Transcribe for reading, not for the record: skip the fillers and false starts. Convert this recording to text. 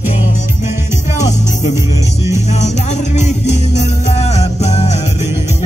Metió, lo miré sin hablar, vigilé la parrilla.